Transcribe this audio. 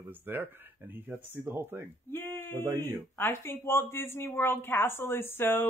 Was there, and he got to see the whole thing. Yay! What about you? I think Walt Disney World Castle is so